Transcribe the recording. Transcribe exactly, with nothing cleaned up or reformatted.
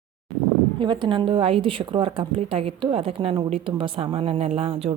ಇವತ್ತು ನಂದು ಐದು ಶುಕ್ರವಾರ ಕಂಪ್ಲೀಟ್ ಆಗಿತ್ತು. ಅದಕ್ಕೆ ನಾನು ಉಡಿ ತುಂಬ ಸಾಮಾನನ್ನೆಲ್ಲ ಜೋಡಿಸಿ.